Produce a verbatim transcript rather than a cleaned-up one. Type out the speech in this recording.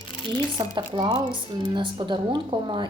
І Санта Клаус з подарунком.